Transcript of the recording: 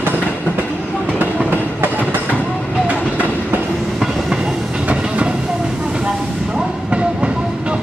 停車中の電車は車内ではご乗車の際はドア横のボタンを。